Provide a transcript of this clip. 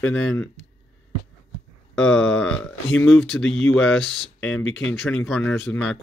And then he moved to the U.S. and became training partners with Matt.